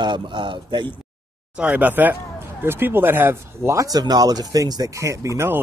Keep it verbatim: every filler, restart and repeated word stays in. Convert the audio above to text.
Um, uh, that sorry about that. There's people that have lots of knowledge of things that can't be known.